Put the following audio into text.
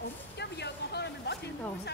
Chứ bây giờ còn hơn là mình bỏ tiền mua.